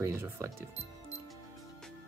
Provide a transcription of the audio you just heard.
Screen is reflective.